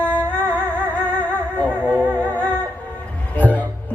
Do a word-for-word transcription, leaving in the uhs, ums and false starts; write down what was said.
โอ้โห อะไร